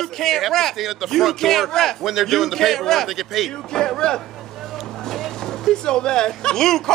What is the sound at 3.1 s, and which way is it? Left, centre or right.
Speech, centre.